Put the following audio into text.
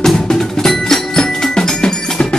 (no speech)